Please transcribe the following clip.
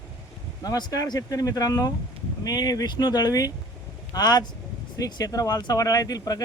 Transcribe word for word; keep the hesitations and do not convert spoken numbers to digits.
नमस्कार शेतकरी मित्रांनो, मी विष्णू दळवी. आज श्री क्षेत्र वालसा वडाळा येथील प्रगत.